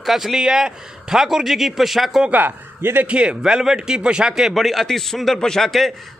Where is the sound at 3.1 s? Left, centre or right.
Centre.